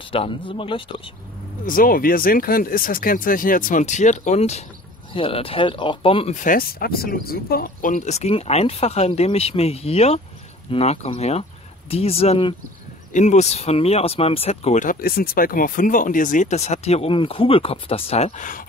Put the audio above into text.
Dann sind wir gleich durch. So, wie ihr sehen könnt, ist das Kennzeichen jetzt montiert und ja, das hält auch bombenfest. Absolut super. Und es ging einfacher, indem ich mir hier, na komm her, diesen Inbus von mir aus meinem Set geholt habe. Ist ein 2,5er und ihr seht, das hat hier oben einen Kugelkopf, das Teil.